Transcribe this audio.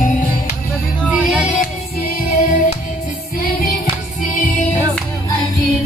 This year, to save me from tears, I give.